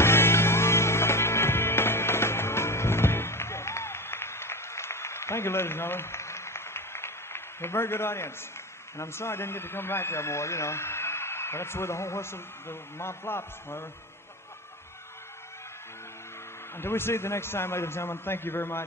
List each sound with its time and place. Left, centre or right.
0.0 s music: left
8.9 s speech: left
16.7 s speech: left